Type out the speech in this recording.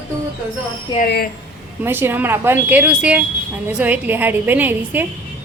તો જો અત્યારે મશીન હમણાં બંધ કર્યું છે અને જો એટલી હાડી બનાવી છે.